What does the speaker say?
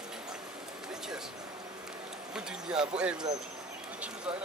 Bekir. Bu dünya, bu evren. İkimiz aynı.